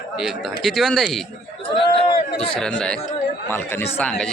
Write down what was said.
1.10. किती वेंदा आहे ही? दुसऱ्यांदा आहे. मालकाने सांगायची.